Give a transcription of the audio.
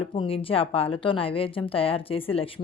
పొంగించి ఆ పాలతో నైవేద్యం తయారు చేసి లక్ష్మీ.